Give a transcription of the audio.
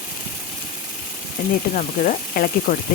എന്നിട്ട് നമുക്കിത് ഇളക്കി കൊടുത്ത്.